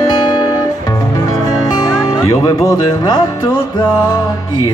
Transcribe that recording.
Jobber både natt og dag.